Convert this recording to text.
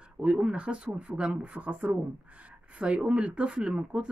ويقوم نخسهم في جنبه في خصرهم، فيقوم الطفل من كتر.